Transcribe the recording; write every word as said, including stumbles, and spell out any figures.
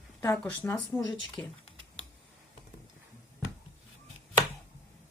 Також на смужечки.